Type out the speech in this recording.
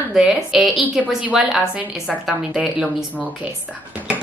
Y que pues igual hacen exactamente lo mismo que esta.